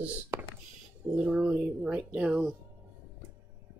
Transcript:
Literally right down.